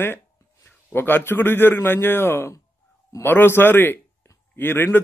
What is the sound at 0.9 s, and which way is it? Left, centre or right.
A man's voice, left.